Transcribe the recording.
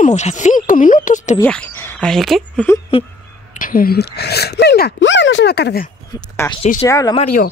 A 5 minutos de viaje, así que... Venga, manos a la carga. Así se habla, Mario.